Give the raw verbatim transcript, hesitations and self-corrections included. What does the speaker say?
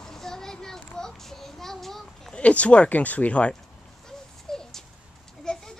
It's not working. It's not working. It's working, sweetheart. Let me see. This is